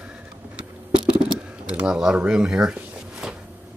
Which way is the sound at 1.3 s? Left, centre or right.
Centre.